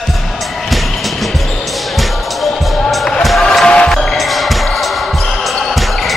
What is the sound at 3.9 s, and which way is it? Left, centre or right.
Music, centre.